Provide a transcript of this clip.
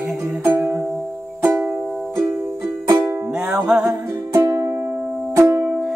Now I.